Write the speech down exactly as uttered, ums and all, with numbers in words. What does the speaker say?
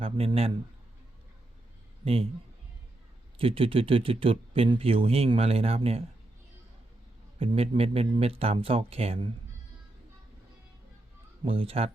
ครับแน่นๆ นี่ จุดจุดจุดจุดจุดจุดเป็นผิวหิ้งมาเลยนะครับเนี่ย เป็นเม็ดเม็ดเม็ดเม็ดตามซอกแขน มือชัด